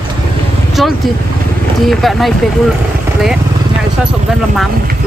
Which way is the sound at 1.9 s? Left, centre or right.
Centre.